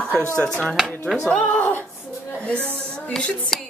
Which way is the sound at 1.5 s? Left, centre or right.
Left.